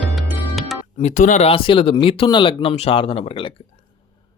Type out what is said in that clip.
மிதுன ராசி அல்லது மிதுன லக்னம் சார்ந்த நபர்களுக்கு.